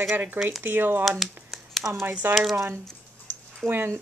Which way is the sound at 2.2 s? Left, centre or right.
Right.